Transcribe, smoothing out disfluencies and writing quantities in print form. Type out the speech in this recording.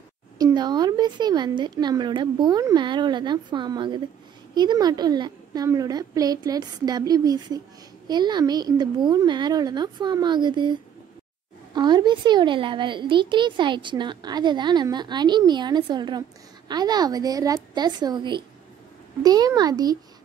இந்த ஆர்பிசி வந்து நம்மளோட போன் மேரோவில் தான் ஃபார்ம் ஆகுது. இது மட்டும் இல்லை, நம்மளோட பிளேட்லெட்ஸ், டபிள்யூபிசி எல்லாமே இந்த போன் மேரோவில் தான் ஃபார்ம் ஆகுது. ஆர்பிசியோட லெவல் டீக்ரீஸ் ஆயிடுச்சுன்னா அதை தான் நம்ம அனீமியான்னு சொல்கிறோம், அதாவது இரத்த சோகை. அதே மாதிரி.